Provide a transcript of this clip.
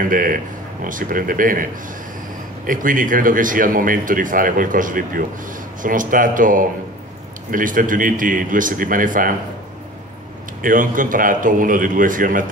Non si prende bene e quindi credo che sia il momento di fare qualcosa di più. Sono stato negli Stati Uniti 2 settimane fa e ho incontrato uno dei due firmatari.